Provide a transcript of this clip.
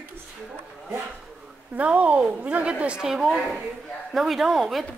Yeah. No, we don't get this table. No, we don't. We have to.